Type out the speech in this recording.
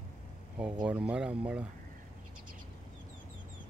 او غورمه را مړه.